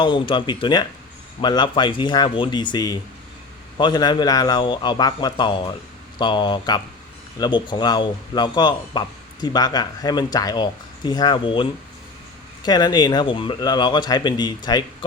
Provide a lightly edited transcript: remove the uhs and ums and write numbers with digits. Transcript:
องวงจรปิดตัวเนี้ยมันรับไฟที่ 5 โวลต์ DC เพราะฉะนั้นเวลาเราเอา buck มาต่อกับระบบของเรา เราก็ปรับที่ buck อ่ะให้มันจ่ายออกที่ 5 โวลต์ แค่นั้นเองนะครับผมแล้วเราก็ใช้เป็นดีใช้